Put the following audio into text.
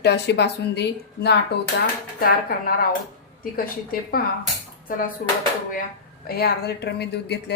अशी बासुंदी न आटवता तयार करणार आहोत. ती कशी ते पहा. चला सुरुवात करूया. हे अर्धा लिटर मी दूध घेतले.